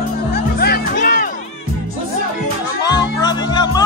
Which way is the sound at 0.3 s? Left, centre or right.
Left.